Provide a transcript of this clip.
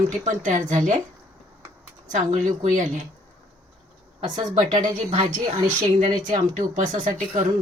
आमटी पण तयार झाली आहे, चांगली उकळी आली आहे. असंच बटाट्याची भाजी आणि शेंगदाण्याची आमटी उपवासासाठी करून.